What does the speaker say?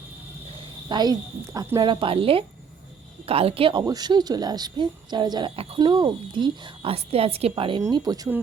তাই আপনারা পারলে কালকে অবশ্যই চলে আসবেন। যারা যারা এখনও অবধি আসতে আজকে পারেননি, প্রচণ্ড।